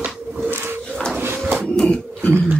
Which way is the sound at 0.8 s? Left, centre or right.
Centre.